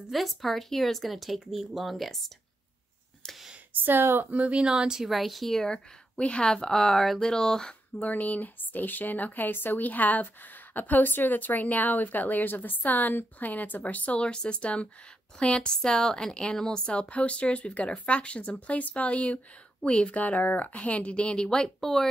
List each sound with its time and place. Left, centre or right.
0.1 s speech: centre
3.7 s speech: right
4.3 s speech: right
5.0 s a woman's voice: centre
8.0 s a woman's voice: left
20.2 s speech: left
21.5 s a woman's voice: centre